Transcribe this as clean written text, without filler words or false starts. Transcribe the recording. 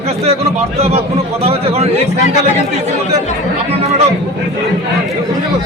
কাছ থেকে কোনো বার্তা বা কোনো কথা হয়েছে? কারণ এই হ্যান্ডেলে কিন্তু ইতিমধ্যে আপনার নামে একটা।